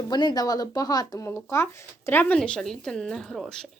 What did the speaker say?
Щоб вони давали багато молока, треба не жаліти на них грошей.